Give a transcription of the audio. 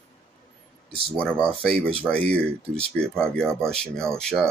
This is one of our favorites right here through the Spirit Power of Yahweh Shem Yahushua.